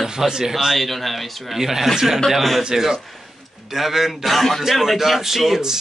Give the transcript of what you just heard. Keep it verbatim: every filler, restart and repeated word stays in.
What's yours? I don't have Instagram. You don't have Instagram. Devin, what's yours? Devin dot underscore dot Devin, they can't see you. Schultz.